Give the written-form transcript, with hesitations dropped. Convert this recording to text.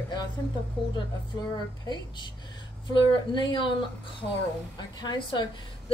I think they called it a Fluoro Peach, Fluoro Neon Coral. Okay, so